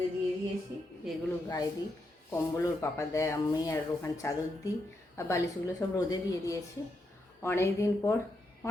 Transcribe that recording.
দিয়ে দিয়েছি, যেগুলো গায়ে দিই, কম্বল ওর পাপা দেয়, আমি আর রোহান চাদর দিই, আর বালিশগুলো সব রোদে দিয়ে দিয়েছি। অনেক দিন পর।